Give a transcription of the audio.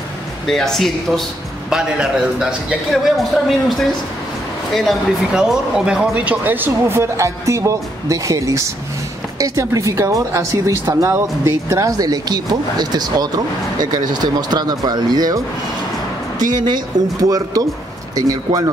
De asientos, vale la redundancia. Y aquí les voy a mostrar, miren ustedes, el amplificador, o mejor dicho, el subwoofer activo de Helix. Este amplificador ha sido instalado detrás del equipo. Este es otro, el que les estoy mostrando para el video. Tiene un puerto en el cual